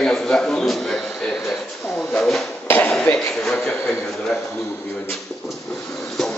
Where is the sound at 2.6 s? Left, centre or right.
Left.